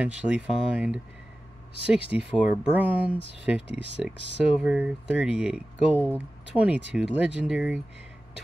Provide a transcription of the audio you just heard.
Potentially find 64 bronze, 56 silver, 38 gold, 22 legendary,